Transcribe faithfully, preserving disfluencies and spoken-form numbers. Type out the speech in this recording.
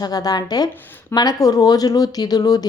కదా అంటే మనకు రోజులు, తిథులు.